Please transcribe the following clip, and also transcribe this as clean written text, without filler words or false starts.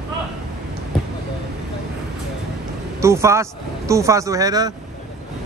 Too fast to header.